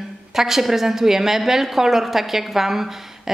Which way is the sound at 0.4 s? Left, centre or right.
Centre.